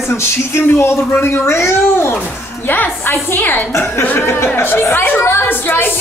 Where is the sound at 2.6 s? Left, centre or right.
Left.